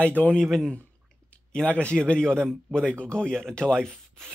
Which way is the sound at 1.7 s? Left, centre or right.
Left.